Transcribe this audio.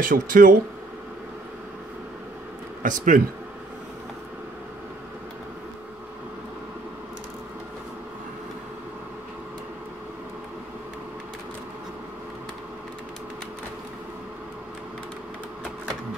Special tool, a spoon.